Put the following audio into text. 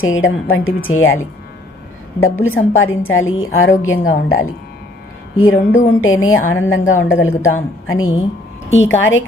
చేయడం వంటివి చేయాలి. డబ్బులు సంపాదించాలి, ఆరోగ్యంగా ఉండాలి. ఈ రెండు ఉంటేనే ఆనందంగా ఉండగలుగుతాం అని ఈ.